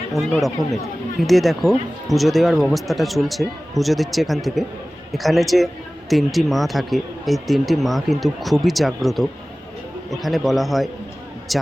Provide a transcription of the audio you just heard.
অন্য রকমের। দিয়ে দেখো পুজো দেওয়ার ব্যবস্থাটা চলছে, পুজো দিচ্ছে এখান থেকে। এখানে যে তিনটি মা থাকে, এই তিনটি মা কিন্তু খুবই জাগ্রত। এখানে বলা হয়।